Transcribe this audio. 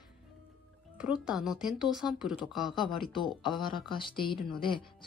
プロッターの店頭サンプルとかが割と柔らかしているので、そ